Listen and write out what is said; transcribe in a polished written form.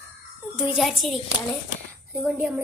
ഇത് വിചാരിച്ചിരിക്കുകയാണ്. അതുകൊണ്ട് നമ്മൾ.